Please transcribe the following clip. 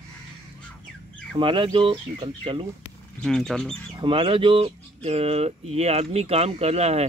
हमारा जो चालू चालू। हमारा जो ये आदमी काम कर रहा है।